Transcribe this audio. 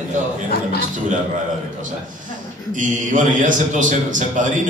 Era una mixtura rara de cosas. Y bueno, y él aceptó ser padrino.